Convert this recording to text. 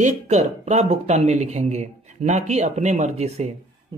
देखकर प्राप्त भुगतान में लिखेंगे, ना कि अपने मर्जी से।